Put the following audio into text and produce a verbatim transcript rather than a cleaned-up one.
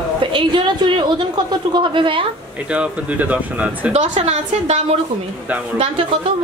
তো এই জোড়া চুড়ির ওজন কতটুকু হবে ভাইয়া? এটা আপনার দুইটা দশ আনা আছে। দশ আনা আছে, দাম ওরকমই। দাম ওরকমই। দামটা কত?